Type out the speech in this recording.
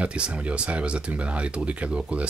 Hiszen ugye a szervezetünkben állítódik elő a